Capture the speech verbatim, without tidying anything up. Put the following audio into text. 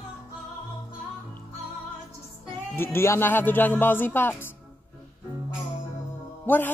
Do, do y'all not have the Dragon Ball Z pops? What